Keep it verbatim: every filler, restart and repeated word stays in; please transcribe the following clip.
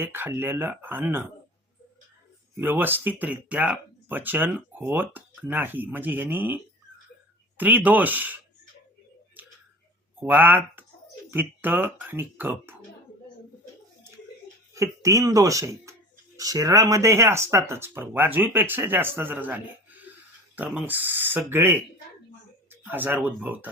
खाल्लेलं अन्न व्यवस्थितरित्या पचन होत नाही. म्हणजे यांनी त्रिदोष, वात, पित्त आणि कफ हे तीन दोष आहेत. शरीरामध्ये हे असतातच, पण वाजवीपेक्षा जास्त जर झाले तर मग सगळे आजार उद्भवतात.